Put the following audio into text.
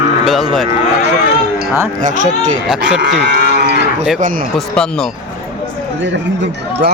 বেলাল ভাই? হ্যাঁ? 61। 61। 55। 55। এটা কিন্তু।